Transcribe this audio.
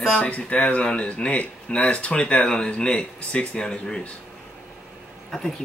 That's 60,000 on his neck. Now it's 20,000 on his neck, 60 on his wrist. I think you.